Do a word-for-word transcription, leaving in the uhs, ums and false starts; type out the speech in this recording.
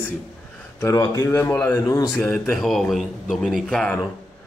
Pero aquí vemos la denuncia de este joven dominicano.